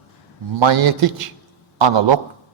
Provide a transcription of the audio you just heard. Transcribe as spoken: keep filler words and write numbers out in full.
Manyetik analog.